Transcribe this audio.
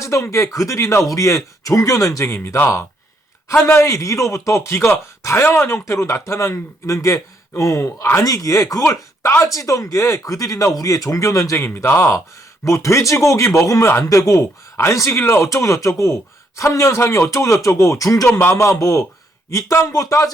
따지던 게 그들이나 우리의 종교 논쟁입니다. 하나의 리로부터 기가 다양한 형태로 나타나는 게 아니기에 그걸 따지던 게 그들이나 우리의 종교 논쟁입니다. 뭐 돼지고기 먹으면 안 되고 안식일날 어쩌고 저쩌고 3년상이 어쩌고 저쩌고 중전 마마 뭐 이딴 거.